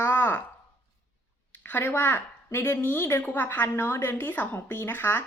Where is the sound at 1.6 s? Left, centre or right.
Left.